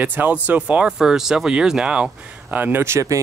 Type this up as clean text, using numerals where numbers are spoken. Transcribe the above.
It's held so far for several years now. No chipping.